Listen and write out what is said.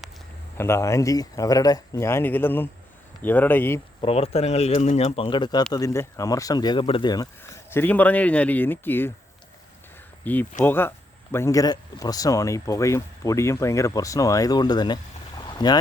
കണ്ട ആൻറ്റി അവരുടെ, ഞാൻ ഇതിലൊന്നും ഇവരുടെ ഈ പ്രവർത്തനങ്ങളിലൊന്നും ഞാൻ പങ്കെടുക്കാത്തതിന്റെ അമർഷം രേഖപ്പെടുത്തുകയാണ്. ശരിക്കും പറഞ്ഞു കഴിഞ്ഞാൽ എനിക്ക് ഈ പുക ഭയങ്കര പ്രശ്നമാണ്. ഈ പുകയും പൊടിയും ഭയങ്കര പ്രശ്നമായതുകൊണ്ട് തന്നെ ഞാൻ.